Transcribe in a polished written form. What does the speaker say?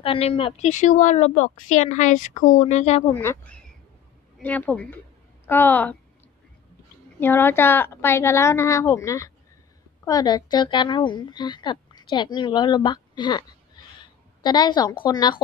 กันใน map ที่ชื่อว่า Robloxian High School นะครับผมนะ เนี่ยผม ก็ เดี๋ยวเราจะไปกันแล้วนะฮะผมนะ ก็เดี๋ยวเจอกันนะครับผมนะกับแจก100 Robux นะฮะ จะได้สองคนนะ